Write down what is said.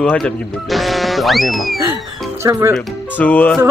ហើយចាំជំរាបលាទាំងអស់គ្នាមក ជំរាប សួរ។